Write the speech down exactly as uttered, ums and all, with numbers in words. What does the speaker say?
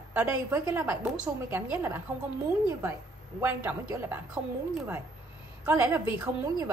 Ở đây với cái lá bài bốn xu mới cảm giác là bạn không có muốn như vậy. Quan trọng ở chỗ là bạn không muốn như vậy. Có lẽ là vì không muốn như vậy.